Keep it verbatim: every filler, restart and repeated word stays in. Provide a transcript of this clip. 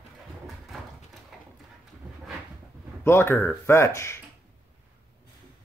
Blocker, fetch.